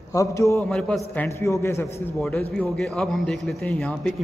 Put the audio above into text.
अब जो हमारे पास एंड्स भी हो गए, सर्फेसिस बॉर्डर्स भी हो गए, अब हम देख लेते हैं यहाँ पे।